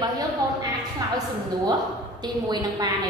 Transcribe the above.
របស់យើងកូនអាចឆ្លើយសំណួរទី1នឹងបាន។